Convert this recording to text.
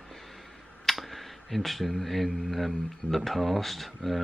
Interesting in the past.